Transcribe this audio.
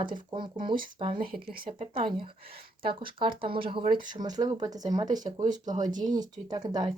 В комусь в певних якихось питаннях. Також карта може говорити, що, можливо, будете займатися якоюсь благодійністю і так далі.